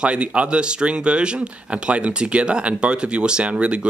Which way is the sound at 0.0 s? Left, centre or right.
Right.